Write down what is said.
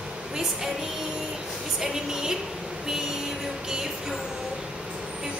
With any meat, we will give you. We